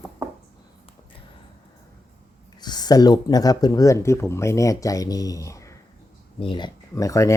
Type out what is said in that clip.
สรุปนะครับเพื่อนๆที่ผมไม่แน่ใจนี่แหละไม่ค่อยแน่